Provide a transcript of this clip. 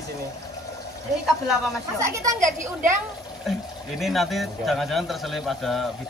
Sini. Ini kabel apa, Mas? Masa kita nggak diundang? Ini nanti jangan-jangan terselip ada.